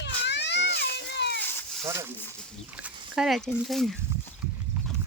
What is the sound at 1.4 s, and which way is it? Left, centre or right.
Cat, centre.